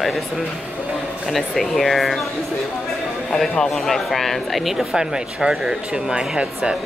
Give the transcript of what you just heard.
I just am gonna sit here. Probably call one of my friends. I need to find my charger to my headset.